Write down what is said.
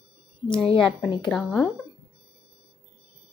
நெய் ஆட் பண்ணிக்கிறாங்க.